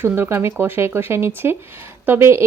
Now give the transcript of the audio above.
সুন্দর করে আমি কষাই কষাই নিচ্ছি। তবে